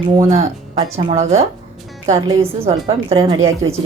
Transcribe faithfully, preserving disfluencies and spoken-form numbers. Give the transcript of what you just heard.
മൂന്ന് പച്ചമുളക്, കറി ലീവ്സ് സ്വല്പം, ഇത്രയും റെഡിയാക്കി വെച്ചിരിക്കുന്നു.